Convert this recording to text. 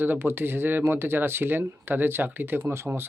32,000-এর মধ্যে যারা ছিলেন তাদের চাকরিতে কোনো সমস্যা।